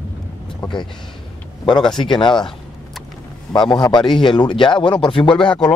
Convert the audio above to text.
Ok. Bueno, casi que nada. Vamos a París y el lunes. Ya, bueno, por fin vuelves a Colombia.